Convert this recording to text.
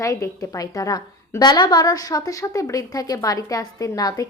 দেখতে পায় তারা। বেলা বাড়ার সাথে সাথে বৃদ্ধাকে বাড়িতে আসতে না দেখে।